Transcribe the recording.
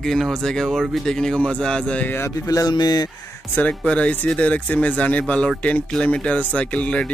Green हो जाएगा और भी देखने को मज़ा आ जाएगा। अभी फ़िलहाल मैं सड़क पर इसी तरह से मैं जाने वाला हूँ 10 kilometre cycle riding.